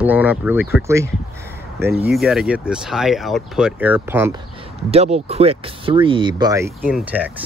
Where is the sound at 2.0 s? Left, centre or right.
Centre.